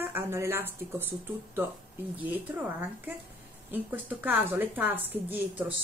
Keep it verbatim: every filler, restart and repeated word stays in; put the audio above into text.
Hanno l'elastico su tutto il dietro anche. In questo caso le tasche dietro.